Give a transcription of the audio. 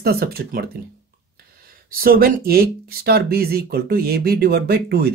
Substitute ಮಾಡ್ತೀನಿ. So when A star B is equal to AB divide by 2 ಇದೆ.